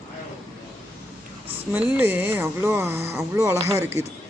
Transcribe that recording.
Smell அவ்வளோ அவ்வளோ அழகாக இருக்குது.